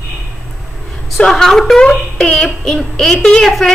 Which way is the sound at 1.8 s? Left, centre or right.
Centre.